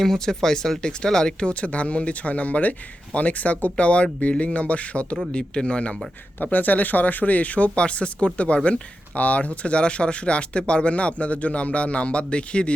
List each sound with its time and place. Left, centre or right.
0.0 s speech: centre; by 6.0 s left
6.4 s speech: left